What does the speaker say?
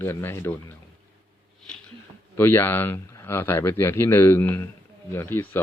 เลื่อนไม่ให้โดนเงา ตัวอย่างใส่ไปตัวอย่างที่หนึ่งอย่างที่